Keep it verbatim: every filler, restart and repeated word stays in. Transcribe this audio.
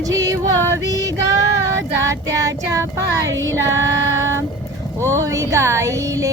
माझी ओवी ग जात्याच्या पाळीला, ओवी गाईले.